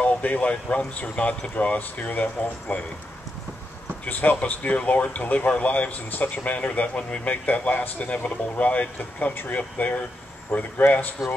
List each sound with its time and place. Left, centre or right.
0.0 s a man's voice: left
2.7 s speech: left
4.0 s a man's voice: left
8.9 s a man's voice: left